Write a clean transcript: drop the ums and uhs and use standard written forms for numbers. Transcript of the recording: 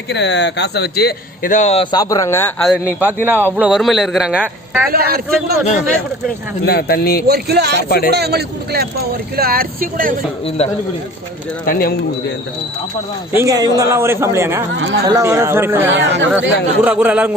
கிடைக்கிற காசை வச்சு ஏதோ சாப்பிட்றாங்க. அது இன்னைக்கு பார்த்தீங்கன்னா அவ்வளோ வறுமையில் இருக்கிறாங்க. இந்தாங்க தண்ணி, ஒரு கிலோ அரிசி சாப்பாடு. கூட எங்களுக்கு கொடுக்கல. அப்பா, ஒரு கிலோ அரிசி கூட எங்களுக்கு. இந்த தண்ணி அவங்களுக்கு கொடுக்குறியா? இந்த நீங்க இவங்க எல்லாம் ஒரே ஃபேமிலியாங்க? எல்லாம் ஒரே ஃபேமிலி. குர்ரா குர்ரா எல்லாரும்.